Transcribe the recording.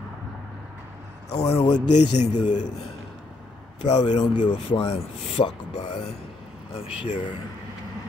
I wonder what they think of it. Probably don't give a flying fuck about it, I'm sure.